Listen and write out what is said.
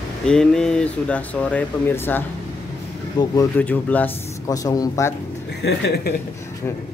Ini sudah sore pemirsa, pukul 17.04.